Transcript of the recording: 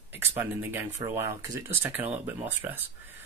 expanding the gang for a while, because it does take on a little bit more stress.